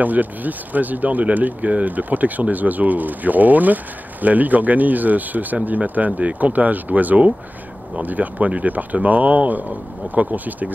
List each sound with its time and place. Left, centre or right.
0.0 s speech: right